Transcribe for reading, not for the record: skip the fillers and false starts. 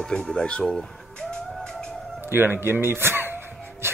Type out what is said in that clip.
Think that I sold them. You're gonna give me?